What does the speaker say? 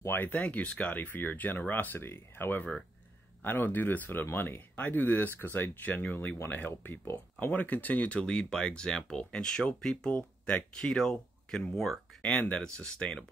Why, thank you, Scotty, for your generosity. However, I don't do this for the money. I do this because I genuinely want to help people. I want to continue to lead by example and show people that keto can work and that it's sustainable.